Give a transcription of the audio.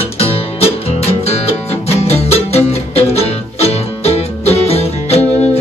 (no speech)